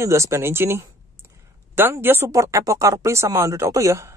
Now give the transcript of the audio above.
Udah 9 inci nih. Dan dia support Apple CarPlay sama Android Auto ya.